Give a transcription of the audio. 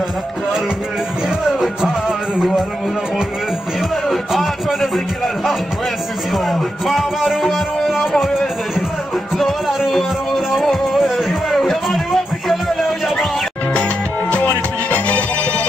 Twende zikila. Mama ruwa ruwa moyo. Lola ruwa ruwa moyo. Jamani, wapi kelele jamani? Njoni.